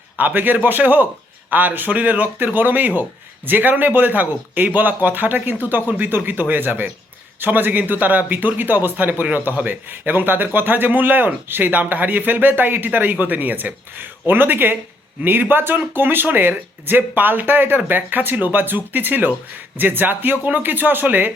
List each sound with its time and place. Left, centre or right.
0.2 s speech: right